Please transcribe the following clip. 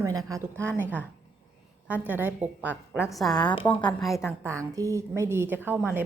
ไว้นะคะ ทุกท่านเลยค่ะ ท่านจะได้ปกปักรักษาป้องกันภัยต่างๆ ที่ไม่ดีจะเข้ามาใน